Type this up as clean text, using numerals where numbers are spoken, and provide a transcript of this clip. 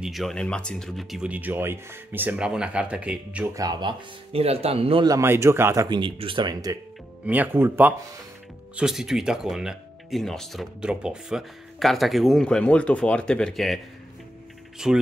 Joy, nel mazzo introduttivo di Joy, mi sembrava una carta che giocava, in realtà non l'ha mai giocata, quindi giustamente mia colpa, sostituita con il nostro Drop Off, carta che comunque è molto forte perché